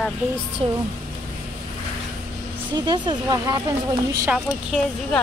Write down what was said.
Grab these two. See, this is what happens when you shop with kids. You got